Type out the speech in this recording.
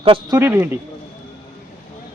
कस्तुरी भेंडी.